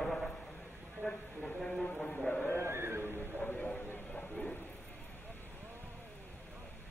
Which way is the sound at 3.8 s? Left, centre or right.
Left.